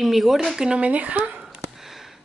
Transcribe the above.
Y mi gordo que no me deja.